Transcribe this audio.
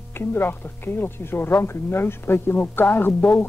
Kinderachtig kereltje, zo rancuneus, een beetje in elkaar gebogen.